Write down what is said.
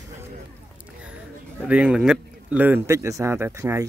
រៀងល្ងឹតលើបន្តិចដោយសារតែថ្ងៃ។